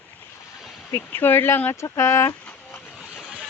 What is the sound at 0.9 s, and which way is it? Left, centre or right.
Speech, left.